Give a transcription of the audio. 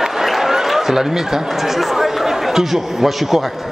C'est la limite, hein? Toujours, moi je suis correct.